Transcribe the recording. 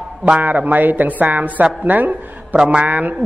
បារមីទាំង30ហ្នឹងប្រមាណ។